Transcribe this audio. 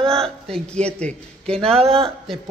Te inquiete, que nada te